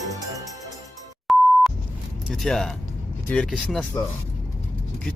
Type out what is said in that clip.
규티야, 규티 왜 이렇게 신났어?